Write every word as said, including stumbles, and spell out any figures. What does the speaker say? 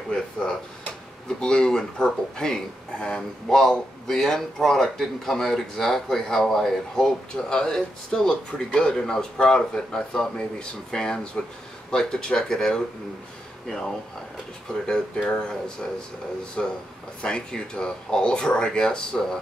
With uh, the blue and purple paint, and while the end product didn't come out exactly how I had hoped, uh, it still looked pretty good, and I was proud of it, and I thought maybe some fans would like to check it out, and you know, I, I just put it out there as, as, as a, a thank you to Oliver, I guess. Uh,